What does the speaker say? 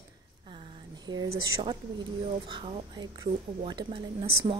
And here's a short video of how I grew a watermelon in a small